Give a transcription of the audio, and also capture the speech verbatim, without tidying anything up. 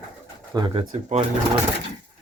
Так, а ці парні у нас.